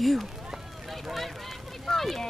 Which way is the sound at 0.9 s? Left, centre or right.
Centre.